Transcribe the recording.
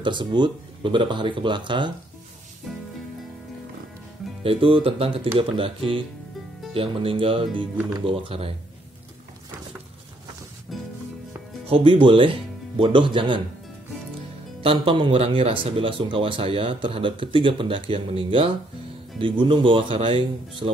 Tersebut beberapa hari ke belakang, yaitu tentang ketiga pendaki yang meninggal di Gunung Bawakaraeng. Hobi boleh, bodoh jangan. Tanpa mengurangi rasa bela sungkawa saya terhadap ketiga pendaki yang meninggal di Gunung Bawakaraeng,